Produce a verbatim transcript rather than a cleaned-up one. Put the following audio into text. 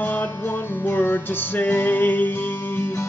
One word to say.